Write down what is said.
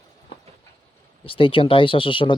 Stay tuned tayo sa susunod.